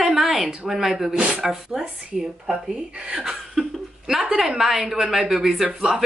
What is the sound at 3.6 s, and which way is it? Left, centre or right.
Laughter, centre.